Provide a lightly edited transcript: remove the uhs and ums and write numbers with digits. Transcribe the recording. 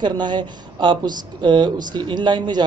करना है, आप उसकी इन लाइन में जा।